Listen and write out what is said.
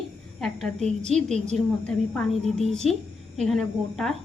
একটা দেগজির মধ্যে আমি পানি দিয়ে দিয়েছি। এখানে গোটা।